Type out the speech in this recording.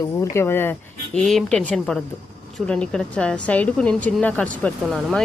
ఊరికే ఏం టెన్షన్ పడొద్దు. చూడండి ఇక్కడ సైడ్కు నేను చిన్న ఖర్చు పెడుతున్నాను. మనం.